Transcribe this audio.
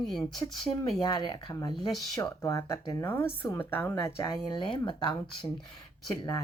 ရင်ချက်ချင်းမရတဲ့အခါမှာလက်လျှော့သွားတတ်တယ်နော်။ဆုမတောင်းတာကြာရင်လည်းမတောင်းချင်ဖြစ်လာ။